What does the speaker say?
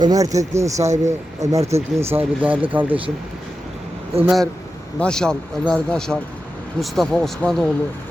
Ömer Teknik'in sahibi, Ömer Teknik'in sahibi değerli kardeşim. Ömer Naşal, Ömer Naşal, Mustafa Osmanoğlu.